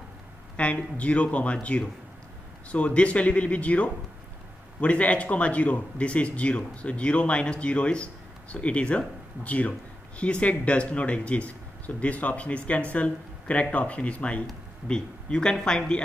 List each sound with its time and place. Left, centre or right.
0.6 s a man's voice: left